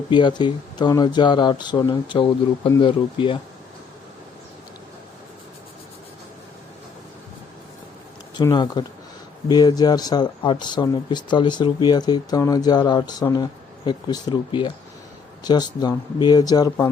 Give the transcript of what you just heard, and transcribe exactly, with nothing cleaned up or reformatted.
રૂપિયાથી ત્રણ હજાર આઠસો ને ચૌદ પંદર રૂપિયા. જુનાગઢ બે હજાર આઠસો ને પિસ્તાલીસ રૂપિયાથી ત્રણ હજાર આઠસો ને એકવીસ રૂપિયા. જસદણ બે હજાર પાંચ.